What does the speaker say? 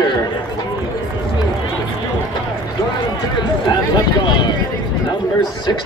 At left guard, number 6.